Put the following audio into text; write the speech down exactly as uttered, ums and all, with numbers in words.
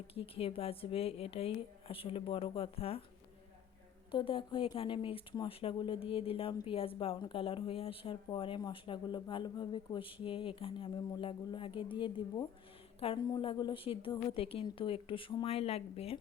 কি খেয়ে বাঁচবে, এটাই আসলে বড় কথা। তো দেখো, এখানে মিক্সড মশলাগুলো দিয়ে দিলাম। পেঁয়াজ ব্রাউন কালার হয়ে আসার পরে মশলাগুলো ভালোভাবে কষিয়ে এখানে আমি মূলাগুলো আগে দিয়ে দিব, কারণ মূলাগুলো সিদ্ধ হতে কিন্তু একটু সময় লাগবে।